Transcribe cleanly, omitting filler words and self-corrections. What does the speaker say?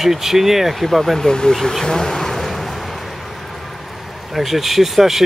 Czy nie, chyba będą burzyć, no. Także 360.